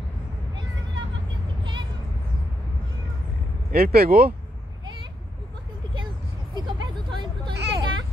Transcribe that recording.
Ele segurou um porquinho pequeno. Ele pegou? É, um porquinho pequeno ficou perto do Tony pro Tony pegar.